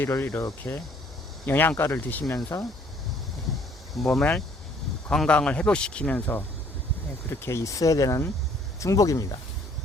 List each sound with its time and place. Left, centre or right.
0.0 s cricket: left
1.5 s speech: left
2.2 s speech: left
4.0 s speech: centre
7.3 s speech: left